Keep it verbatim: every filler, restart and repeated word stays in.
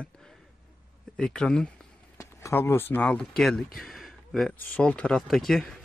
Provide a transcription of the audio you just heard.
Ekranın kablosunu aldık geldik ve sol taraftaki.